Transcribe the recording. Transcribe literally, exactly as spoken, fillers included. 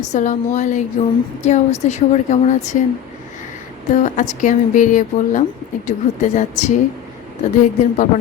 আসসালামু আলাইকুম, কী অবস্থা সবার, কেমন আছেন? তো আজকে আমি বেরিয়ে পড়লাম, একটু ঘুরতে যাচ্ছি। তো দু একদিন পর পর।